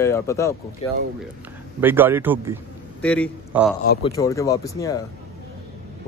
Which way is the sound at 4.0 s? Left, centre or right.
Centre.